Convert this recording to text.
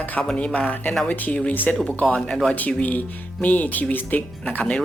ครับวันนี้มาแนะนำวิธีรีเซ็ตอุปกรณ์ Android TV Mi TV Stick นะครับใน